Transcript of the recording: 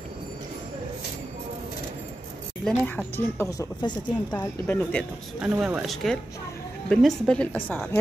لنا حاطين اغزو الفساتين نتاع البنوتات، أنواع وأشكال. بالنسبة للاسعار.